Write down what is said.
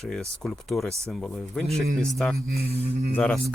Скульптури, символи в інших містах. Зараз.